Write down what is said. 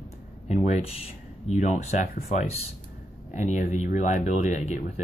in which you don't sacrifice any of the reliability that you get with